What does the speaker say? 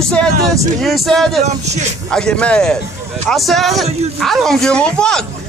Said this and you ain't said it, I get mad. I said it, I don't give a fuck.